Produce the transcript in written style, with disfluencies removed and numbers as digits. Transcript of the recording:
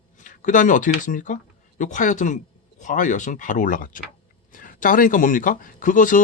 그 다음에 어떻게 됐습니까? 요 quiet는 바로 올라갔죠. 자, 그러니까 뭡니까? 그것은.